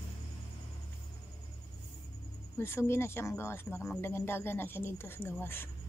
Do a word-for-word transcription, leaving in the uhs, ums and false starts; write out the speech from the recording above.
Gusto na siya magawas, baka magdagandagan na siya dito sa gawas.